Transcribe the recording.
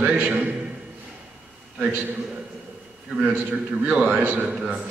Takes a few minutes to realize that.